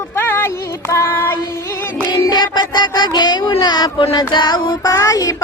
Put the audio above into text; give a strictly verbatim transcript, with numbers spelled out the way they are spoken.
पायी पायी. दिंड्या पताका घेऊन आपण जाऊ पायी.